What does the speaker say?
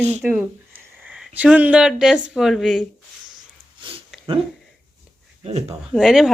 কিন্তু সুন্দর ড্রেস পরবি। হ্যাঁ, আরে বাবা। আরে।